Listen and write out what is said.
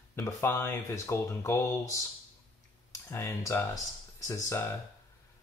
Number 5 is Golden Goals, and this is